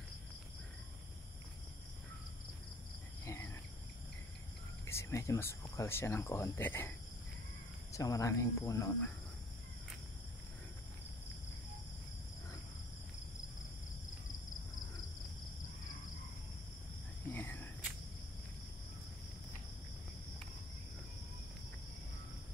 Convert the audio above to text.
Ayan. Kasi medyo masukal siya ng konti. So maraming puno. Ayan.